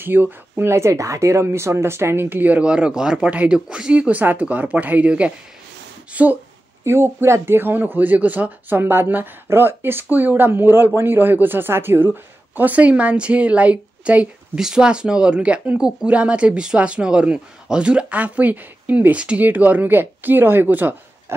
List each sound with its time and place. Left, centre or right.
0.0 s speech: right
6.8 s speech: right